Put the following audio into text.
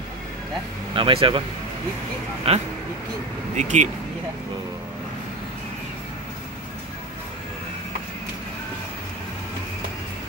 Ya. Namanya siapa? Diki. Hah? Diki. Diki. Iya. Oh.